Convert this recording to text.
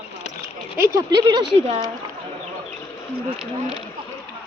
ಏ, ಚಪ್ಪಲಿ ಬಿಡು ಶ್ರೀಧರ್.